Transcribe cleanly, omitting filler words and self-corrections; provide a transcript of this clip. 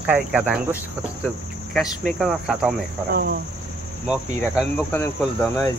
که انگشت خودتو کش می‌کنه، خطا می‌خوره. ما که رقم بکنیم کل دانای.